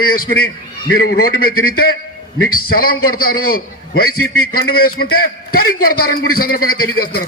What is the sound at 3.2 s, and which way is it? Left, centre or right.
Speech, left.